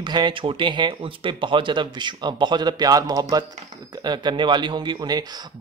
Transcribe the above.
हैं, छोटे हैं, उन पर बहुत ज़्यादा प्यार मोहब्बत करने वाली होंगी, उन्हें।